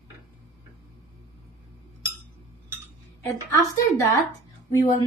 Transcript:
And after that, we will